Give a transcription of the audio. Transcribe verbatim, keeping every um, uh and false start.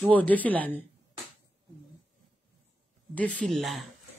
Ìwọ ò dé fìlà ni? Dé fìlà.